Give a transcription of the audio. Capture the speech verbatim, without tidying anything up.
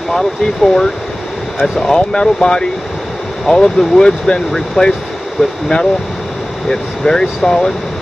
Model T Ford. It's an all metal body. All of the wood's been replaced with metal. It's very solid.